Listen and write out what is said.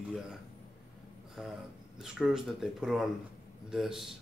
The screws that they put on this